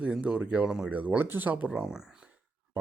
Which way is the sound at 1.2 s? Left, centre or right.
Right.